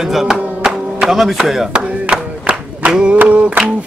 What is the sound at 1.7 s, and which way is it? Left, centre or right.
Clapping, right.